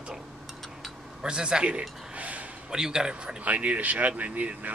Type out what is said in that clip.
Where's this at? Get it. What do you got in front of you? I need a shot and I need it now.